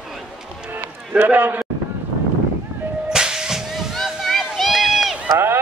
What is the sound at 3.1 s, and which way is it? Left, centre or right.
Whip, centre.